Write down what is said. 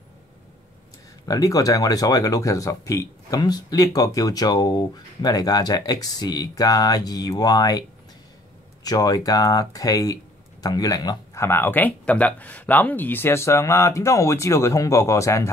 嗱，呢個就係我哋所謂嘅 locus of P。咁呢個叫做咩嚟㗎？就係 x 加2y 再加 k 等於0咯，係咪？OK，得唔得？嗱，咁而事實上啦，點解我會知道佢通過個 centre？